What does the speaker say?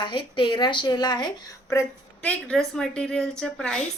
आहे, 1300ला आहे. प्रत्येक ड्रेस मटेरियलचं प्राईस.